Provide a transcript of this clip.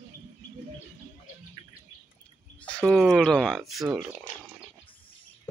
ছোট মাছ, ছোট।